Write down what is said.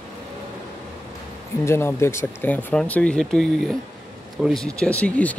Engine आप देख सकते हैं, फ्रंट से भी हिट हुई हुई है थोड़ी सी। चैसी की इसकी।